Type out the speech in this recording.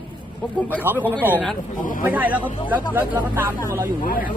ผม เขาเป็นคนมาส่ง ไม่ใช่แล้วเขาตามตัวเราอยู่เนี่ย